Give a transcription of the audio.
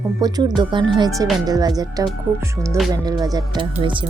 প্রচুর দোকান হয়েছে। ব্যান্ডেল বাজারটাও খুব সুন্দর ব্যান্ডেল বাজারটা হয়েছে।